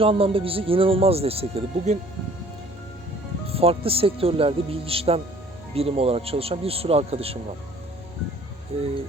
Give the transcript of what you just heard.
Anlamda bizi inanılmaz destekledi. Bugün farklı sektörlerde bilgi işlem birimi olarak çalışan bir sürü arkadaşım var.